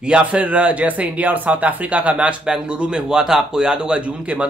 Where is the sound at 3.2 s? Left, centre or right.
Centre; by 4.5 s right.